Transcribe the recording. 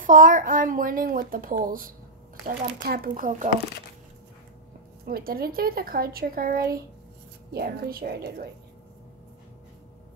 Far, I'm winning with the pulls. Because I got a Tapu Koko. Wait, did I do the card trick already? Yeah, I'm pretty sure I did. Wait.